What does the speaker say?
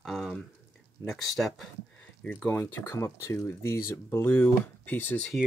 Next step, you're going to come up to these blue pieces here.